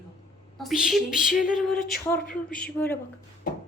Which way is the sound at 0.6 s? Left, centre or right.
Centre.